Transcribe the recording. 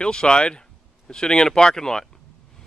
Hillside is sitting in a parking lot.